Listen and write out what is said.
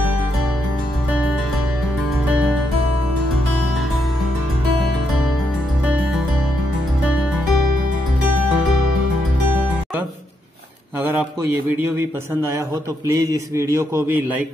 अगर आपको ये वीडियो भी पसंद आया हो तो प्लीज़ इस वीडियो को भी लाइक।